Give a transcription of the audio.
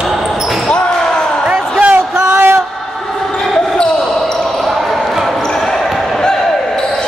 Let's go, Kyle!